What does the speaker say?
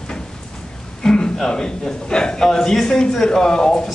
Me? Yeah. Do you think that all